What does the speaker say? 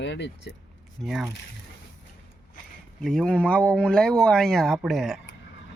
Ready જ છે. એમ છે. એટલે એવું માવો હું લાવ્યો અહીંયા આપણે.